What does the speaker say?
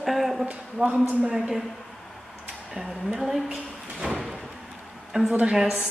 Wat warm te maken. De melk. En voor de rest.